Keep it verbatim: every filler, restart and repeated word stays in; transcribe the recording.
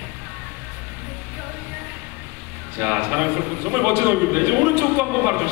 자, 자랑스럽고 정말 멋진 얼굴입니다. 이제 오른쪽도 한번 바로.